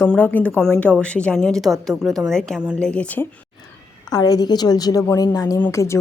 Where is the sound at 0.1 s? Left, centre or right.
Left.